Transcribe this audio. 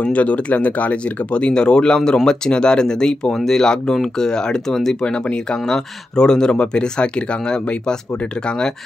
கொஞ்சம் தூரத்தில் வந்து காலேஜ் இருக்க போது. இந்த ரோடெலாம் வந்து ரொம்ப சின்னதாக இருந்தது. இப்போ வந்து லாக்டவுனுக்கு அடுத்து வந்து இப்போ என்ன பண்ணியிருக்காங்கன்னா ரோடு வந்து ரொம்ப பெருசாக்கியிருக்காங்க, பைபாஸ் போட்டுட்ருக்காங்க.